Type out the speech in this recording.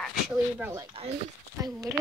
Actually, bro, like, I literally.